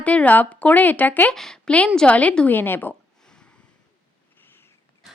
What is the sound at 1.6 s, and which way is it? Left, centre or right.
Speech, left.